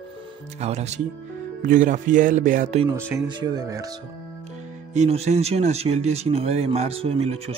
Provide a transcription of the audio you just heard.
Ahora sí, biografía del Beato Inocencio de Verso. Inocencio nació el 19 de marzo de